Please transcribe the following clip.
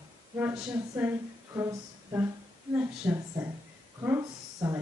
Right chassé, cross, back, left chassé, cross, side.